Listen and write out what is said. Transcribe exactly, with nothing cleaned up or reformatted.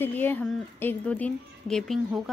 इसलिए हम एक दो दिन गैपिंग होगा।